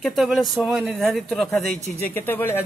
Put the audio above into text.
କେତେବେଳେ ସମୟ ନିର୍ଦ୍ଧାରିତ ରଖାଯାଇଛି ଯେ କେତେବେଳେ?